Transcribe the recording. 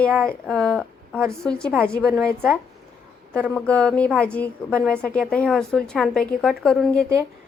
या हरसूलची भाजी बनवायचा. तर मग मी भाजी बनवायसाठी आता हे हरसूल छानपैकी कट करून घेते.